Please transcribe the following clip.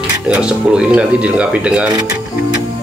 Dengan 10 ini nanti dilengkapi dengan